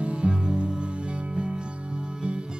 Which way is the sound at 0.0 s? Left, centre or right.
Right.